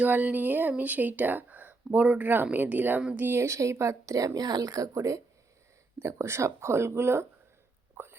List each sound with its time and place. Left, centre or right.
0.0 s a woman's voice: right
4.4 s speech: right
8.0 s whispering: right